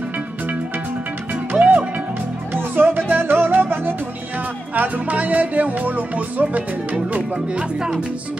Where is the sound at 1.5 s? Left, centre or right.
Right.